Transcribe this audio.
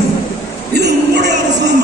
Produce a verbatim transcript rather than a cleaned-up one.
இது உங்களுடைய அரசாங்கம்.